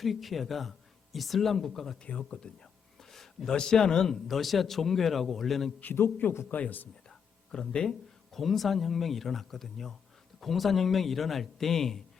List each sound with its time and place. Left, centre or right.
0.0 s a man's voice: centre
2.0 s speech: left
3.0 s a sound: centre
3.5 s a man's voice: centre
5.8 s a man's voice: left
6.5 s speech: left
7.1 s a sound: centre
7.9 s a man's voice: centre